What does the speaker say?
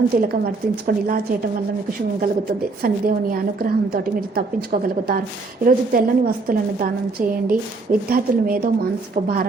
తిలకం వర్తించుకొని ఇలా చేయటం వల్ల మీకు శుభం కలుగుతుంది. శనిదేవుని అనుగ్రహంతో మీరు తప్పించుకోగలుగుతారు. ఈరోజు తెల్లని వస్తువులను దానం చేయండి. విద్యార్థుల మేధో మానసిక భారం.